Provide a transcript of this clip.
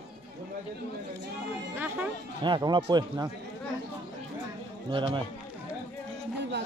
Ha, kong la pui nang. Noi ra mai.